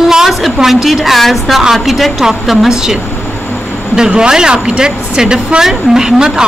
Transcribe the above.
Who was appointed as the architect of the Masjid? The royal architect Sedefkar Mehmet